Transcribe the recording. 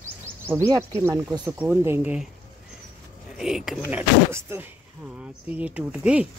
वो भी आपके मन को सुकून देंगे। एक मिनट दोस्तों, हाँ तो ये टूट गई।